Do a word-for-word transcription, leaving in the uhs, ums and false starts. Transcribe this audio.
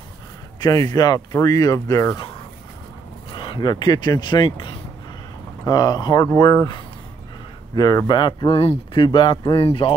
Changed out three of their, their kitchen sink uh, hardware, their bathroom, two bathrooms, all.